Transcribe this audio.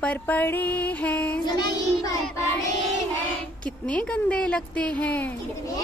पर पड़े हैं, जमीन पर पड़े हैं, कितने गंदे लगते हैं।